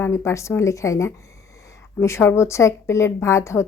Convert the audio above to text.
আমি পার্সোনালি খাই না। আমি সর্বোচ্চ এক প্লেট ভাত।